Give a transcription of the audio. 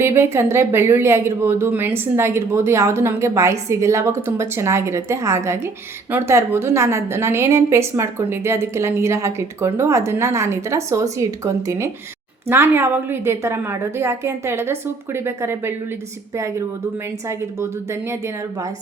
ಕುಡಿಬೇಕಂದ್ರೆ ಬೆಳ್ಳುಳ್ಳಿ ಆಗಿರ್ಬೋದು, ಮೆಣಸಿಂದಾಗಿರ್ಬೋದು, ಯಾವುದು ನಮಗೆ ಬಾಯಿ ಸಿಗಲ್ಲ, ಅವಾಗ ತುಂಬ ಚೆನ್ನಾಗಿರುತ್ತೆ. ಹಾಗಾಗಿ ನೋಡ್ತಾ ಇರ್ಬೋದು, ನಾನು ಏನೇನು ಪೇಸ್ಟ್ ಮಾಡ್ಕೊಂಡಿದ್ದೆ ಅದಕ್ಕೆಲ್ಲ ನೀರು ಹಾಕಿಟ್ಕೊಂಡು ಅದನ್ನು ನಾನು ಈ ಥರ ಸೋಸಿ ಇಟ್ಕೊತೀನಿ. ನಾನು ಯಾವಾಗಲೂ ಇದೇ ಥರ ಮಾಡೋದು. ಯಾಕೆ ಅಂತ ಹೇಳಿದ್ರೆ ಸೂಪ್ ಕುಡಿಬೇಕಾದ್ರೆ ಬೆಳ್ಳುಳ್ಳಿದು ಸಿಪ್ಪೆ ಆಗಿರ್ಬೋದು, ಮೆಣಸಾಗಿರ್ಬೋದು, ಧನ್ಯದ ಏನಾದ್ರು ಬಾಯಿ.